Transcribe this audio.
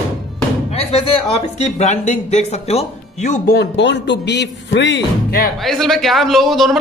Guys वैसे आप इसकी ब्रांडिंग देख सकते हो, you born to be free. खैर भाई असल में क्या हम लोगों दोनों में।